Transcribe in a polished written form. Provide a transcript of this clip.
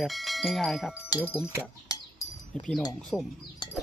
บง่ายๆครับ เดี๋ยวผมจะ ให้พี่น้องส้ม